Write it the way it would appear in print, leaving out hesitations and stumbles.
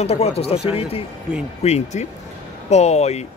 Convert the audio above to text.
84 Stati Uniti, quinti, poi.